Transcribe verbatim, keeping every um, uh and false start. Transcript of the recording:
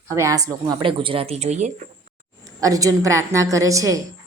હવે આ શ્લોકનું આપણે ગુજરાતી જોઈએ. અર્જુન પ્રાર્થના કરે છે.